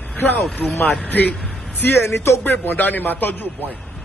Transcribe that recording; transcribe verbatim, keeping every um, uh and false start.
Crowd máa dé tí ẹni tó gbé ìbọn dání máa tọ́jú ìbọn ẹ̀.